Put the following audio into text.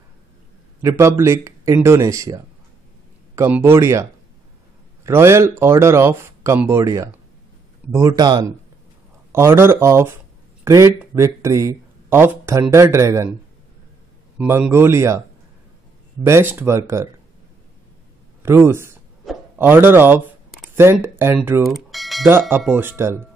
Republic Indonesia. Cambodia, Royal Order of Cambodia. Bhutan, Order of Great Victory of Thunder Dragon. Mongolia, Best Worker. रूस, Order of Saint Andrew the Apostle.